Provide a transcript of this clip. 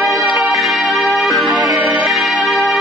(no speech)